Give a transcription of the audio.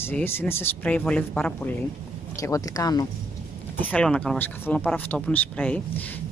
Είναι σε σπρέι, βολεύει πάρα πολύ. Και εγώ τι κάνω; Τι θέλω να κάνω βασικά; Θέλω να πάρω αυτό που είναι σπρέι.